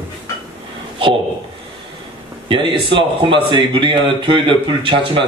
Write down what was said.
Xo'p. Ya'ni isrof qilmasak, bu degani to'yda pul chachmasak.